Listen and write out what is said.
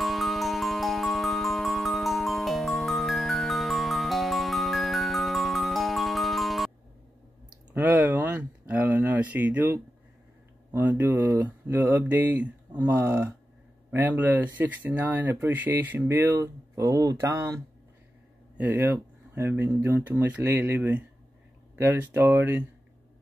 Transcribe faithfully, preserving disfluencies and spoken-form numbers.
Hello everyone, Alan R C Duke. Want to do a little update on my Rambler sixty-nine appreciation build for old Tom. Yep, I haven't been doing too much lately, but got it started.